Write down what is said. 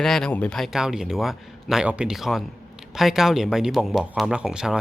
แรกนะผมเป็นไพ่9เหรียญหรือว่า Nine of Pentacles ไพ่9เหรียญใบนี้บ่งบอกความรักของชาวรา